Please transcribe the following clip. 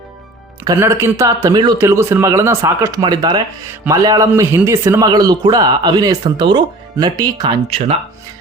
ಕನ್ನಡಕ್ಕಿಂತ ತಮಿಳು, ತೆಲುಗು ಸಿನಿಮಾಗಳನ್ನು ಸಾಕಷ್ಟು ಮಾಡಿದ್ದಾರೆ. ಮಲಯಾಳಂ, ಹಿಂದಿ ಸಿನಿಮಾಗಳಲ್ಲೂ ಕೂಡ ಅಭಿನಯಿಸಿದಂಥವರು ನಟಿ ಕಾಂಚನ.